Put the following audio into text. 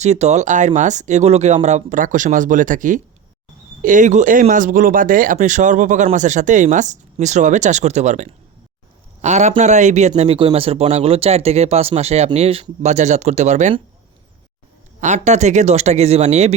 চিতল, আইড় মাছ, এগুলোকে আমরা রাক্ষসী মাছ বলে থাকি। এই মাছগুলো বাদে আপনি সর্বপ্রকার মাছের সাথে এই মাছ মিশ্রভাবে চাষ করতে পারবেন। আর আপনারা এই ভিয়েতনামি কই মাছের পোনাগুলো 4 থেকে 5 মাসে আপনি বাজারজাত করতে পারবেন। 8টা থেকে 10টা কেজি বানিয়ে।